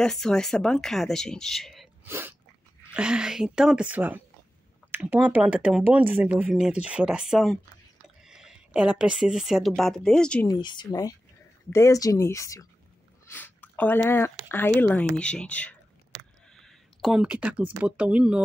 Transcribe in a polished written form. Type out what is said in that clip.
Olha só essa bancada, gente. Então, pessoal, para uma planta ter um bom desenvolvimento de floração, ela precisa ser adubada desde o início, né? Desde o início. Olha a Elaine, gente. Como que tá com os botões enormes.